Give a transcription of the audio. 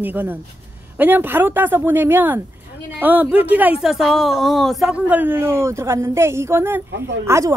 이거는. 왜냐면 바로 따서 보내면 물기가 있어서 썩은 걸로 들어갔는데 이거는 아주.